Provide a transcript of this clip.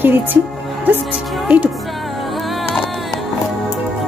দিচ্ছি, জাস্ট এইটুকু।